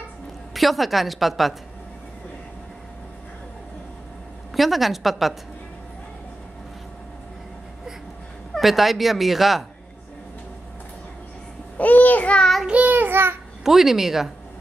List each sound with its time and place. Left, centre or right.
0.6 s speech: centre
4.6 s speech: centre
8.5 s speech: centre
11.8 s a child's voice: left
12.6 s child singing: right
13.7 s speech: centre